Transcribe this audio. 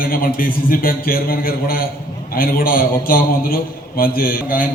మన DCC bank chairman గారు కూడా, ఆయన కూడా ఉత్సాహవంతులు, మంచి ఆయన.